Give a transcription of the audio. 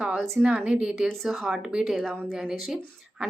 కావాల్సిన అన్ని details, heart beat ఎలా ఉంది అనేసి.